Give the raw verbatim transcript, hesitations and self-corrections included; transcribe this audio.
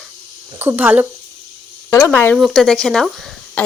খুব ভালো। চলো মায়ের মুখটা দেখে নাও।